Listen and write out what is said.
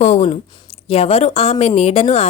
పోవును. ఎవరు ఆమె నీడను